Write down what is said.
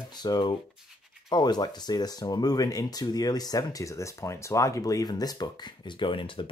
So always like to see this. And we're moving into the early 70s at this point. So arguably even this book is going into the